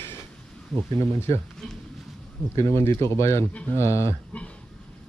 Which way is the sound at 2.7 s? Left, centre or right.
Left.